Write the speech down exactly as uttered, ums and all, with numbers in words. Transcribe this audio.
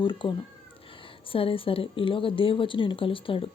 ఊరుకోను. సరే సరే. ఈలోగా దేవ్ వచ్చి నిన్ను కలుస్తాడు.